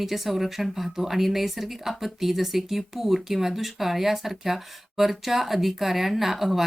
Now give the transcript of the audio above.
संरक्षण पाहतो आणि नैसर्गिक आपत्ती जसे की पूर किंवा दुष्काळ यासारख्या वरच्या अधिकाऱ्यांना अहवाल.